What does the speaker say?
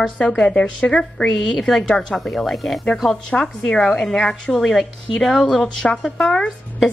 Are so good. They're sugar-free. If you like dark chocolate, you'll like it. They're called ChocZero, and they're actually like keto little chocolate bars. This